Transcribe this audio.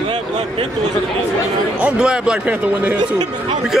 Black Panther was in here. I'm glad Black Panther went in here too. Because